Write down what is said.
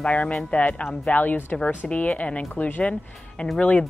Environment that values diversity and inclusion, and really